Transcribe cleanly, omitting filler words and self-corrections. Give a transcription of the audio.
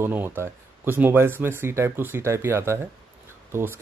दोनों होता है। कुछ मोबाइल्स में C type to C type ही आता है, तो उसके।